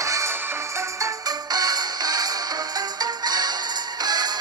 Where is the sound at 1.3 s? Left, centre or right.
Right.